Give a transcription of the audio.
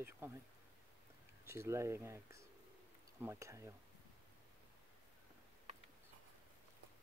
White. She's laying eggs on my kale.